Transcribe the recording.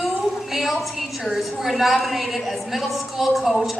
Two male teachers who were nominated as Middle School Coach